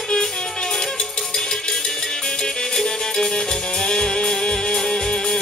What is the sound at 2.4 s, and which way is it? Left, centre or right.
Music, centre.